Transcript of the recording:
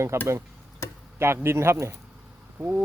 งครับเบิ่ง จากดินครับเนี่ย พู